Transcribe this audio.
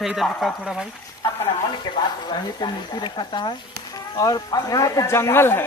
इधर दिखाओ थोड़ा भाई, यहीं पे मूर्ति रखा है और यहाँ पे जंगल है।